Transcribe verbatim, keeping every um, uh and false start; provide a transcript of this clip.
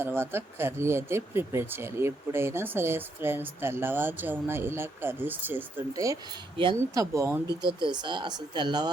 తర్వాత కర్రీ అయితే ప్రిపేర్ చేయాలి. ఎప్పుడైనా సరే ఫ్రెండ్స్, తెల్లవారుజామున ఇలా కర్రీస్ చేస్తుంటే ఎంత బాగుండిద్దో తెలుసా అసలు. తెల్లవారు.